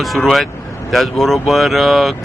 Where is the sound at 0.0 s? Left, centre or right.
Centre.